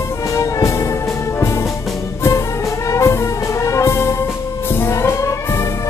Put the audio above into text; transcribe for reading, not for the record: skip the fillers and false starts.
(no speech)